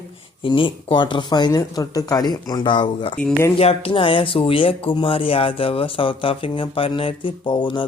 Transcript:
ഇനി quarter final തൊട്ട് കളി ഉണ്ടാവുക. Indian ക്യാപ്റ്റനായ Suryakumar Yadav south African പര്യടനത്തിൽ പോകുന്നത്.